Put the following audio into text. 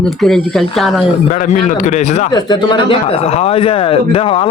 বেড়া মিন্নত করে এসে যা। তোমার দেখতেছে। হয় যে দেখো।